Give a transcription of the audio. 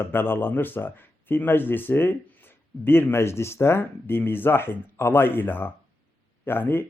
Belalanırsa fi Meclisi bir mecliste bi mizahin alay ilaha. Yani.